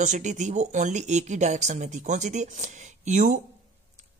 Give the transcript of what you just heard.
Velocity थी वो only एक ही डायरेक्शन में थी। कौन सी थी? यू।